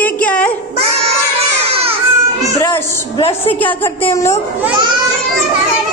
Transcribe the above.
ये क्या है? ब्रश। ब्रश से क्या करते हैं हम लोग?